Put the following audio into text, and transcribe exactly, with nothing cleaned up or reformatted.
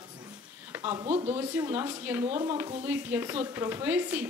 Або досі у нас є норма, коли п'ятсот професій.